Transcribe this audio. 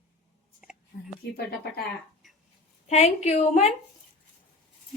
की पटापटा. Thank you म्हण.